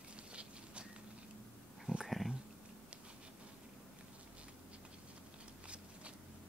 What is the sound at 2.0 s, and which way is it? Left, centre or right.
Cat, centre.